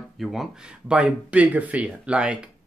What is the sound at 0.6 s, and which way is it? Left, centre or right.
Speech, right.